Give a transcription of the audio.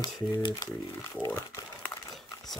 2, 3, 4,